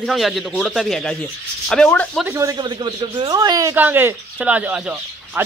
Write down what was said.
दिखाऊं यार, ये तो उड़ता भी है गाइस ये। अबे उड़, वो देखिए वो देखिए वो देखिए वो देखिए, ओए कहाँ गए? चलो आ जाओ आ जाओ।